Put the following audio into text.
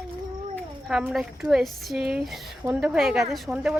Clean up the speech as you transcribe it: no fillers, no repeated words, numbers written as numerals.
আমরা একটু এসছি, সন্ধে হয়ে গেছে। সন্ধে।